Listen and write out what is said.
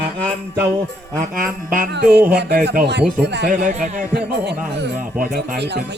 กอ่านเจ้า หากอ่านบ้านอยู่หนใดเจ้าผู้สูงใสเลยกะไงเทโนนาเหือ บ่อยากตายเป็น